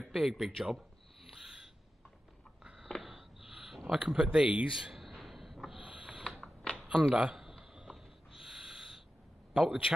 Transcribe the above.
Big, big job. I can put these under, bolt the